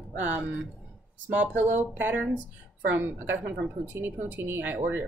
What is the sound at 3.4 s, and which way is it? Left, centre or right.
Speech, right.